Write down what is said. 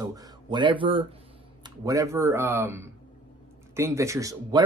So whatever